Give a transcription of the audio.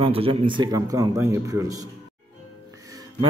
Hocam Instagram kanalından yapıyoruz.